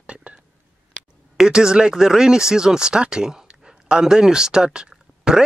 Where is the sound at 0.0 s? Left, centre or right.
Right.